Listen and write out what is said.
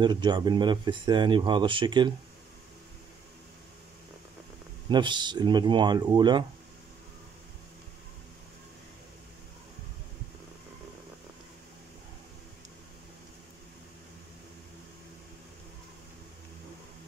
نرجع بالملف الثاني بهذا الشكل، نفس المجموعة الأولى.